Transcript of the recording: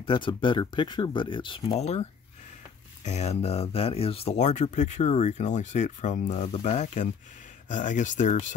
That's a better picture, but it's smaller. And that is the larger picture where you can only see it from the back. And I guess there's